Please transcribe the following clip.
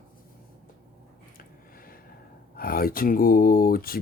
아, 이 친구 집.